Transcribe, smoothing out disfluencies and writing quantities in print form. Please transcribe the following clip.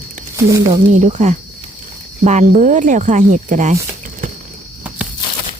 เบิ่งดอกนี้ดูค่ะ บานเบิดแล้วค่ะ เห็ดก็ได้